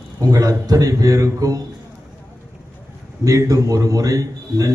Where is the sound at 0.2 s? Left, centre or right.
Right.